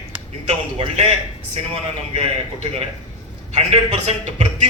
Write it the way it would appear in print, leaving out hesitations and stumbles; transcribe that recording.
ಇಂಥ ಒಂದು ಒಳ್ಳೆ ಸಿನಿಮಾನ ನಮಗೆ ಕೊಟ್ಟಿದ್ದಾರೆ. 100% ಪ್ರತಿ.